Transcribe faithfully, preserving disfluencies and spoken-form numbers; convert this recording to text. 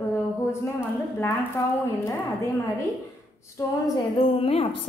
ஹோல்ஸுமே வந்து பிளாங்காகவும் இல்லை. அதே மாதிரி ஸ்டோன்ஸ் எதுவுமே அப்ச.